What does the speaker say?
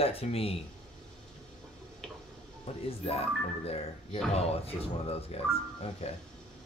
That to me. What is that over there? Yeah, oh, it's just one of those guys. Okay.